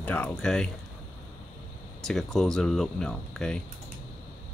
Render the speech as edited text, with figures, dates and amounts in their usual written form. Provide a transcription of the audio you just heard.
Dark, okay? Take a closer look now, okay?